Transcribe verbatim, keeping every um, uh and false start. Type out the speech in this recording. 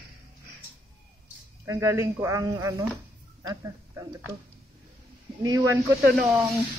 Tanggalin ko ang ano, at tang ito. Iniwan ko to noong.